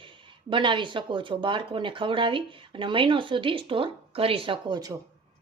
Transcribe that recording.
બનાવી શકો છો. બાળકોને ખવડાવી અને મહિનો સુધી સ્ટોર કરી શકો છો.